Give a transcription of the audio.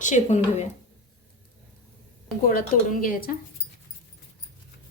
शेकून घेऊया. गोळा तोडून घ्यायचा.